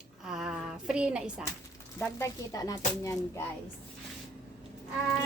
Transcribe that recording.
Free na isa. Dagdag kita natin yan, guys.